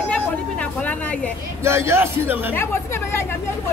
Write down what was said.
Ɛnyɛ bɔne bi na akwadaa no ayɛ. Yɛyɛ si dɛm. Na ɛbɔ sɛ bɛyɛ Nyame anim.